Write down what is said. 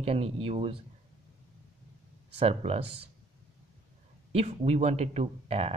Can use surplus. If we wanted to add.